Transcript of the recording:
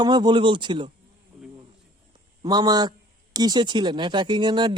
সময় ভলিবল ছিল। ভলিবল। মামা কিসে ছিলেন, অ্যাটাকিং এ না?